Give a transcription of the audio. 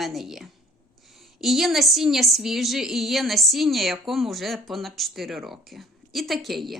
Мене є. І є насіння свіже, і є насіння, якому вже понад 4 роки. І таке є.